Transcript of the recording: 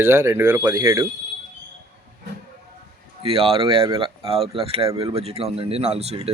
2017. ఇది 6,50,000 బడ్జెట్లో ఉందండి. 4 సీట్లు.